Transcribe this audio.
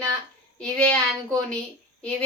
ఇదే అనుకొని ఇదే.